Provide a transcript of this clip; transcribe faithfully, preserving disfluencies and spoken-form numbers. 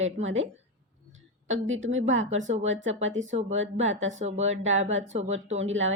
प्लेटमध्ये. अगदी तुम्ही भाकरसोबत, चपातीसोबत, भातासोबत, डाळ भातसोबत तोंडी लावाय.